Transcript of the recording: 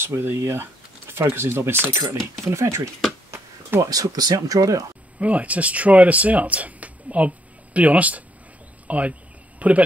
Where the focus has not been set correctly from the factory. Right, let's hook this out and try it out. Right, let's try this out. I'll be honest, I put it back.